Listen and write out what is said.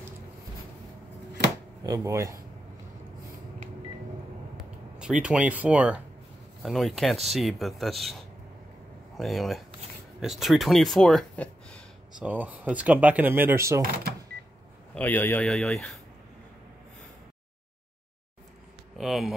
Oh boy. 324. I know you can't see, but that's... Anyway, it's 324. So let's come back in a minute or so. Oh yeah. Oh.